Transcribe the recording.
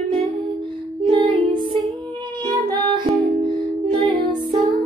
में नई सी अदा है, नया सा।